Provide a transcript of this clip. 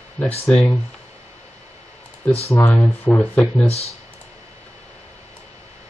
Next thing, this line for thickness.